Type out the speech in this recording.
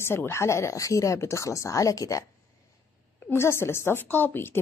والحلقة الأخيرة بتخلص على كده. مسلسل الصفقة بيتم.